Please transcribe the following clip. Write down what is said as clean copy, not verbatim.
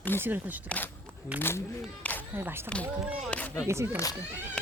음식을 해서 주더라고. 되게 맛있다고 먹고. 예진이 먹게.